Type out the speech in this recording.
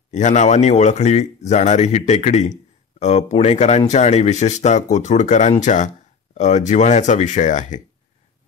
ह्या नावाने ओळखली जाणारी ही टेकडी पुणेकरांच्या आणि विशेषतः कोथरूडकरांच्या जिव्हाळ्याचा विषय आहे.